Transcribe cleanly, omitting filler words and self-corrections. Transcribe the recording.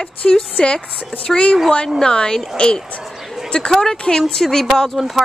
526-3198. Dakota came to the Baldwin Park.